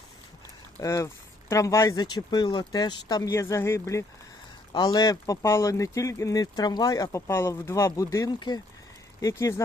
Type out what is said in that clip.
В трамвай зачепило, теж там є загиблі. Але попало не тільки не в трамвай, а попало в два будинки, які